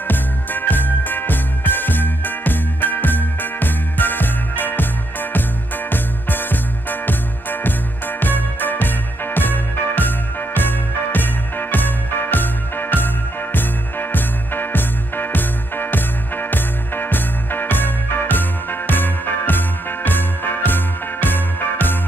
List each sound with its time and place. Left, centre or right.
0.1 s music: left
5.9 s music: left